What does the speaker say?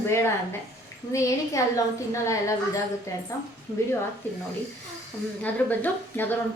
ಬೇಡ ಅಂದೆ. ಸುಮ್ಮನೆ ಏನಕ್ಕೆ ಅಲ್ಲಿ ಅವ್ನು ತಿನ್ನಲ್ಲ, ಎಲ್ಲ ಇದಾಗುತ್ತೆ ಅಂತ. ವಿಡಿಯೋ ಹಾಕ್ತೀನಿ ನೋಡಿ. ಅದ್ರ ಬದಲು ಯಾವ್ದಾದ್ರು ಒಂದು.